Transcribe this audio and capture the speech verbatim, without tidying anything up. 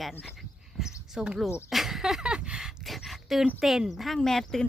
กัน ส่งลูก ตื่นเต้นทางแม่ตื่น